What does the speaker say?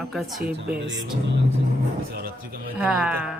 কাছে বেস্ট। হ্যাঁ।